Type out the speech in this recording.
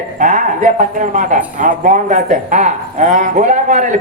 ఇదే పక్కన అనమాట. బాగుంది అయితే. గోలాకుమారి.